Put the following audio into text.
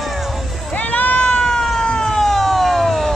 Hello!